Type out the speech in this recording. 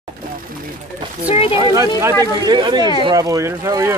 Sir, there are many I think there's tribal leaders. How are you?